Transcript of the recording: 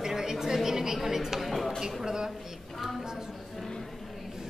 Pero esto tiene que ir con esto, ¿vale? Porque es Córdoba y pues eso.